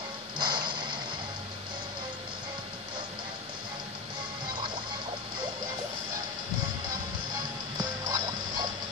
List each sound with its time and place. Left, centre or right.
0.4 s music: centre
7.8 s music: centre